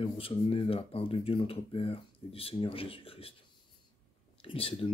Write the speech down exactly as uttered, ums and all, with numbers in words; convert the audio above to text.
Vous soit donnée de la part de Dieu notre Père et du Seigneur Jésus-Christ. Il s'est donné.